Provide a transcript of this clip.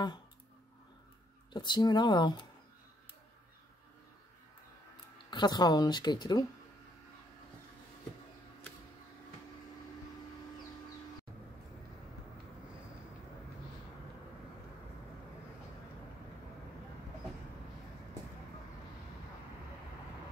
Dat zien we dan wel. Ik ga het gewoon eens een keertje doen.